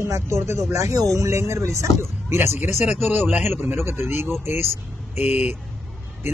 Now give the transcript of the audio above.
Un actor de doblaje o un Leiner Belisario? Mira, si quieres ser actor de doblaje, lo primero que te digo es, tienes